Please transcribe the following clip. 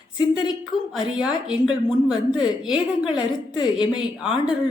சிந்தனைக்கும் அறியாய் எங்கள் முன் வந்து ஏதங்கள் அறுத்து எமை ஆண்டருள்.